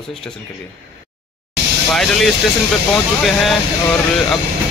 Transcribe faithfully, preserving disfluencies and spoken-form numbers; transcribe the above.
से स्टेशन के लिए। फाइनली स्टेशन पे पहुंच चुके हैं और अब।